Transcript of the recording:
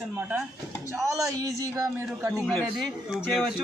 అనమాట. చాలా ఈజీగా మీరు కటింగ్ అనేది చేయవచ్చు.